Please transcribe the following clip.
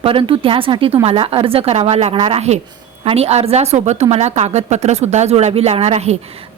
परंतु त्यासाठी तुम्हाला अर्ज करावा लागणार आहे आणि अर्जासोबत तुम्हाला कागदपत्रसुद्धा जोडावी लागणार आहे.